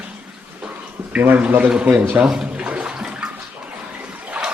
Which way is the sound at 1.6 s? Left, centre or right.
Right.